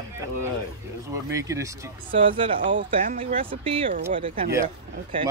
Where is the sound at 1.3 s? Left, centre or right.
Centre.